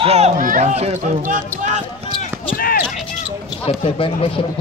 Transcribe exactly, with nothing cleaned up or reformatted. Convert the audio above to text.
Rebound Jericho. Set by number.